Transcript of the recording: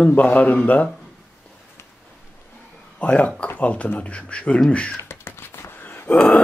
Baharında ayak altına düşmüş, ölmüş.